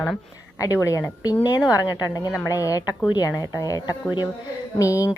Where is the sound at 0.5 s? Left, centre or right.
Left.